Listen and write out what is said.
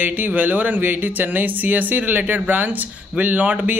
Vellore and VIT Chennai CSE related branch will not be